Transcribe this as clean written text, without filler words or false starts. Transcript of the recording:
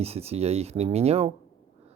Місяців я їх не міняв.